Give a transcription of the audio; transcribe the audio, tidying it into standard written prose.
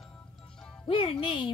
Weird name.